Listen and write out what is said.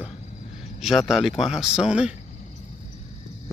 Já tá ali com a ração, né?